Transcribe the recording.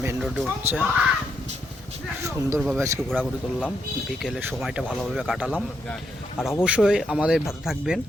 Main রোডে উঠছে। সুন্দরভাবে আজকে ঘোরাঘুরি করলাম, বিকেলের সময়টা ভালোভাবে কাটালাম। আর অবশ্যই আমাদের সাথে থাকবেন।